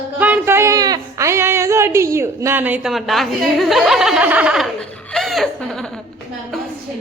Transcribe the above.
પણ તો અહીંયા અહીંયા જો અડી ગયું. ના ના, એ તમારે ડાઘ. માર મસ્ત છે.